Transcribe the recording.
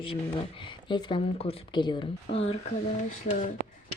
Var. Neyse, ben bunu kurutup geliyorum. Arkadaşlar.